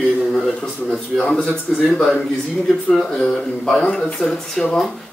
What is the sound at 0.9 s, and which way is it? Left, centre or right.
Speech, centre.